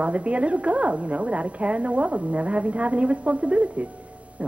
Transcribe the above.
Rather be a little girl, you know, without a care in the world and never having to have any responsibilities.